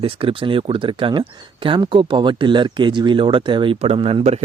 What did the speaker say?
டிஸ்கிரிப்ஷன்லேயே கொடுத்துருக்காங்க. KAMCO power tiller gauge வீலோட தேவைப்படும் நண்பர்கள்.